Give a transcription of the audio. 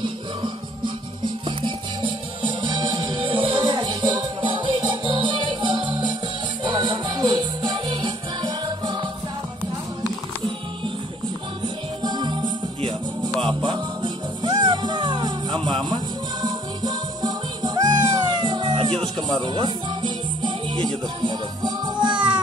Где папа? А мама? А Дедушка Мороз? Где Дедушка Мороз?